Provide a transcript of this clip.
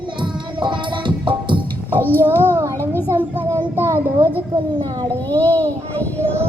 అయ్యో, అడవి సంపదంతా దోచుకున్నాడే. అయ్యో.